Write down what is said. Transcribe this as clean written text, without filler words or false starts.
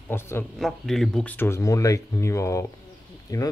Or not really bookstores, more like new, you know,